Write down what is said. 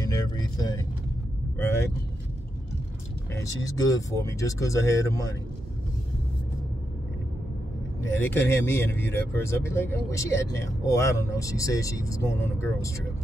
And everything, right? And she's good for me just because I had the money. Yeah, they couldn't have me interview that person. I'd be like, oh, where's she at now? Oh, I don't know. She said she was going on a girls' trip.